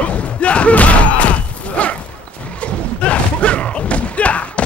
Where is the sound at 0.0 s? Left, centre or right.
Left.